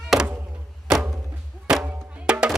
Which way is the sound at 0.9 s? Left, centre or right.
Centre.